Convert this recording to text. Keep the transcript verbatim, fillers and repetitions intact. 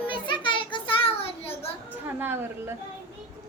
मी सकाळी कसं आवरलं ग? छान आवरलं.